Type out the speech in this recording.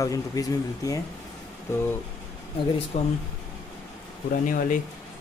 Rupees में मिलती हैं। तो अगर इसको हम पुराने वाले